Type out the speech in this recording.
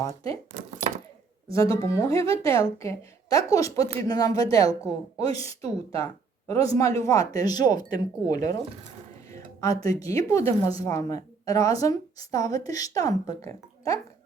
За допомогою виделки. Також потрібно нам виделку ось тут розмалювати жовтим кольором. А тоді будемо з вами разом ставити штампики. Так?